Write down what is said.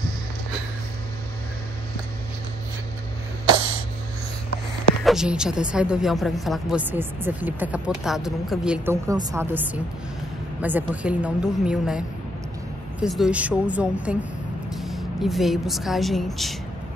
Gente, até saí do avião pra vir falar com vocês. Zé Felipe tá capotado, nunca vi ele tão cansado assim. Mas é porque ele não dormiu, né? Fez 2 shows ontem e veio buscar a gente.